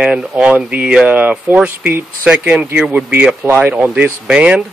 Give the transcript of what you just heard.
And on the 4-speed, second gear would be applied on this band.